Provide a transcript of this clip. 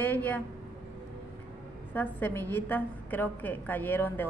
Ella. Esas semillitas creo que cayeron de